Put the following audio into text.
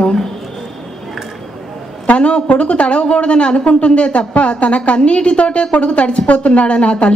తను కొడుకు తడవకూడదని అనుకుంటుందే తప్ప తన కన్నీటితోటే కొడుకు తడిచిపోతున్నాడని ఆ తల్లి.